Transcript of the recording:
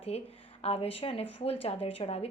આવે છે અને ફૂલ ચાદર ચડાવી.